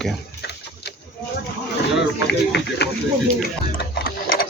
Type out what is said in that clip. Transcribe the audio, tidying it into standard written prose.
Я говорю, подождите, подождите.